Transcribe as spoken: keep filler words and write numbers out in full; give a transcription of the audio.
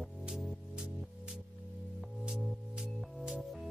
(no speech)